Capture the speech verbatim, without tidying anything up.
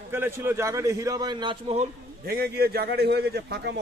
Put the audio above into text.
এককালে ছিল জায়গাটি হীরাবাইয়ের নাচমহল, ভেঙে গিয়ে জায়গাটি হয়ে গেছে ফাঁকা।